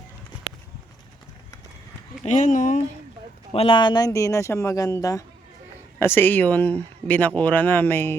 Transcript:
Ayan oh. Wala na, hindi na siya maganda. Kasi iyon, binakura na, may